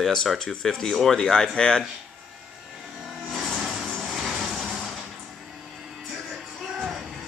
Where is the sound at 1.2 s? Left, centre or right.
Centre.